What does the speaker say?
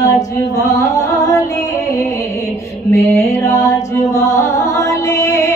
वाले, मेराज वाले।